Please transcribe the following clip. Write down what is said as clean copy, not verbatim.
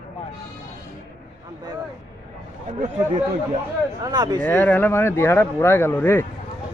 এর হলে মানে দেহাটা পোড়া গেল রে।